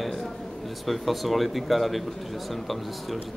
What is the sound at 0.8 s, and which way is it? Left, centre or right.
A man's voice, centre.